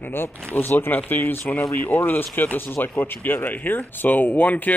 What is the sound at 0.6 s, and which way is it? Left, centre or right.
Speech, left.